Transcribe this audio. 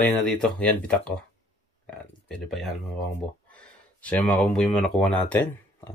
Na dito. Yan, bitak ko. Yan, pwede pa yan mga kabambo. So yan mga kabambo yung mga nakuha natin.